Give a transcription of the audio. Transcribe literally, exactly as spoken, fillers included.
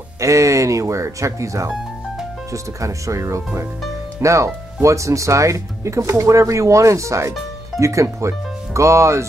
Anywhere. Check these out, just to kind of show you real quick. Now, what's inside? You can put whatever you want inside. You can put gauze.